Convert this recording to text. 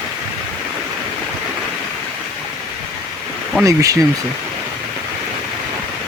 অনেক বৃষ্টি নামছে।